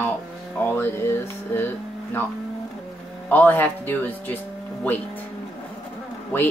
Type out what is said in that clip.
All it is, not all I have to do is just wait. Wait.